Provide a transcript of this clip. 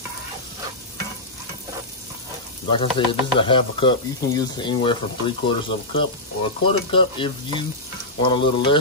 Like I said, this is a half a cup. You can use it anywhere from 3/4 of a cup or a quarter cup if you want a little less.